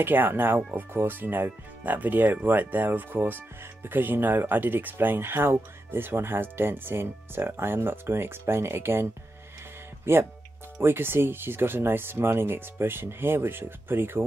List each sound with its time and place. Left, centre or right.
0.0 s speech: right